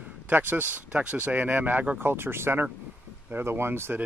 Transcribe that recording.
Texas, Texas A&M Agriculture Center. They're the ones that